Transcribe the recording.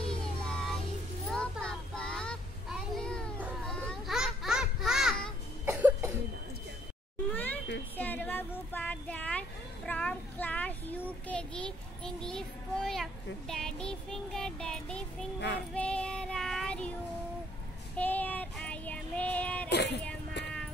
No, Papa. Ha ha ha. Sharva Upadhyay from class UKG English poem. Daddy finger, daddy finger, where are you? Here I am, here I am.